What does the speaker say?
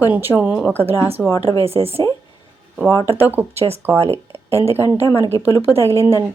కొంచెం ఒక glass water వేసేసి వాటర్తో కుక్ చేసుకోవాలి. ఎందుకంటే మనకి పులుపు తగిలిందంటే.